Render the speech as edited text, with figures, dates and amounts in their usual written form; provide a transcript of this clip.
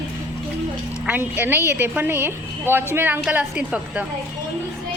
आणि नाही आहे, ते पण नाही आहे. वॉचमॅन अंकल असतील फक्त.